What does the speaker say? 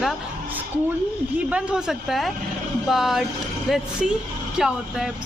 School भी बंद हो सकता है, but let's see क्या होता है।